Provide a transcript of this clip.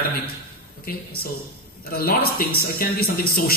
Okay, so there are a lot of things. It can be something social.